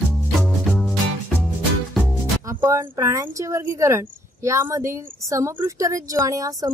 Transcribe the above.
आपण प्राण्यांचे वर्गीकरण यामधील समपृष्ठरज्जू आणि.